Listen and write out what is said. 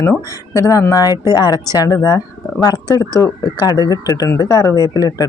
എന്നിട്ട് നന്നായിട്ട് അരച്ചാണ്ട് ഇതാ വറുത്തെടുത്തു. കടുക് ഇട്ടിട്ടുണ്ട്, കറിവേപ്പില ഇട്ടിട്ടുണ്ട്.